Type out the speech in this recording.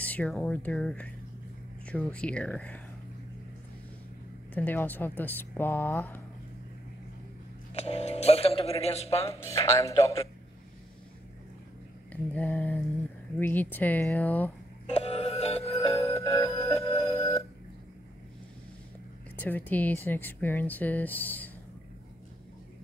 Your order through here. Then they also have the spa. Welcome to Viridian Spa. I am Dr. And then retail. Activities and experiences.